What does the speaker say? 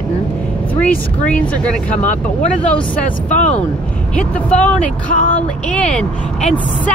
Three screens are going to come up, but one of those says phone. Hit the phone and call in. And